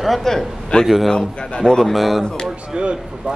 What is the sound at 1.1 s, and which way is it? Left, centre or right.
Speech, left.